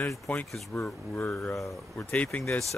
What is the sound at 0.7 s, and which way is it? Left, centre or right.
Speech, left.